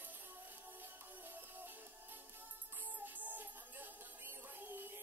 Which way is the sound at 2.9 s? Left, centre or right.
Right.